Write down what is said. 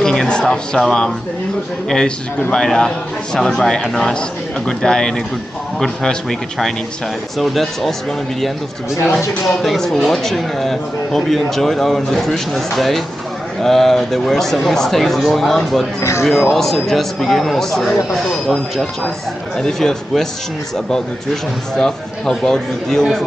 And stuff. So yeah, this is a good way to celebrate a good day and a good first week of training. So that's also gonna be the end of the video. Thanks for watching. Hope you enjoyed our nutritionist day. There were some mistakes going on, but we are also just beginners, so don't judge us. And if you have questions about nutrition and stuff, how about we deal with